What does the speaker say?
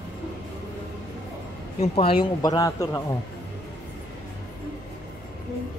Yung payong barato ra oh.